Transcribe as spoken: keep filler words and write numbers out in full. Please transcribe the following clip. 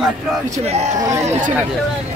পিছনে।